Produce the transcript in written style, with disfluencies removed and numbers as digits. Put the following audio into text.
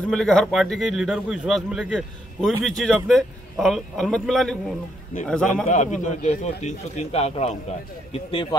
में लेके हर पार्टी के लीडर को विश्वास में लेके कोई भी चीज अपने अलमत में लाने को। ऐसा अभी तो जैसे 303 का आंकड़ा उनका है, कितने।